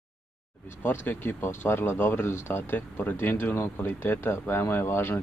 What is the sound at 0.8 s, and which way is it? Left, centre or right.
Speech, left.